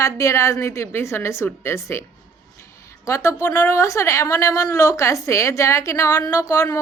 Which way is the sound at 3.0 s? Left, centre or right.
Left.